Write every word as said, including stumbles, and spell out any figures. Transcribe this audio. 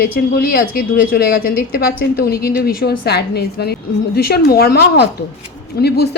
পেরেছেন বলেই আজকে দূরে চলে গেছেন। দেখতে পাচ্ছেন তো, উনি কিন্তু ভীষণ স্যাডনেস, মানে ভীষণ মর্মাহত। উনি বুঝতে।